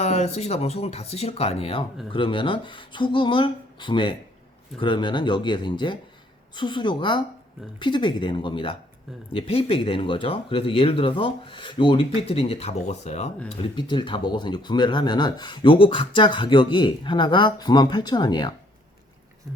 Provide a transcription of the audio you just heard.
쓰시다 보면 소금 다 쓰실 거 아니에요. 그러면은 소금을 구매. 그러면은 여기에서 이제 수수료가 피드백이 되는 겁니다. 이제 payback이 되는 거죠. 그래서 예를 들어서 요 리피트를 이제 다 먹었어요. 리피트를 다 먹어서 이제 구매를 하면은 요거 각자 가격이 하나가 98,000원이에요.